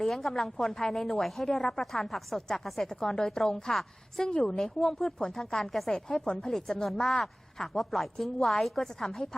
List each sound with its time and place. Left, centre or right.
0.0 s a woman's voice: centre
1.8 s a woman's voice: centre
6.1 s a woman's voice: centre
6.8 s a woman's voice: centre